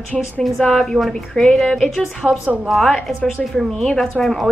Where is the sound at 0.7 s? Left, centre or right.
Centre.